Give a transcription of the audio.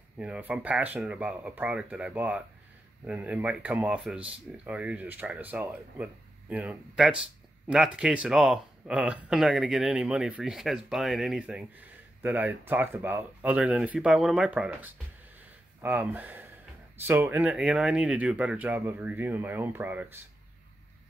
You know, if I'm passionate about a product that I bought, then it might come off as, oh, you're just trying to sell it. But, you know, that's not the case at all. I'm not going to get any money for you guys buying anything that I talked about, other than if you buy one of my products. So, and I need to do a better job of reviewing my own products.